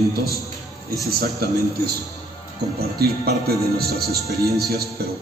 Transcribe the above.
Es exactamente eso, compartir parte de nuestras experiencias, pero